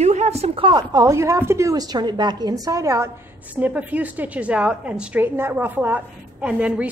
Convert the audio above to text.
Do have some caught. All you have to do is turn it back inside out, snip a few stitches out, and straighten that ruffle out, and then